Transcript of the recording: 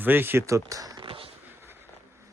Вихід от.